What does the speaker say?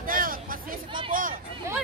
Dela, paciência com a bola.